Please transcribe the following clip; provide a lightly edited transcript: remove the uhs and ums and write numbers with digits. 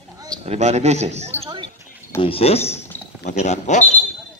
Rebound ni Bisis. Bisis. Matiran po.